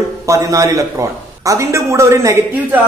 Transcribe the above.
14 electron. അതിന്റെ കൂടെ ഒരു നെഗറ്റീവ് ചാർജ്.